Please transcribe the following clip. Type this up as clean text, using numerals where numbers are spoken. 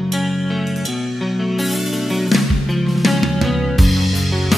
(no speech)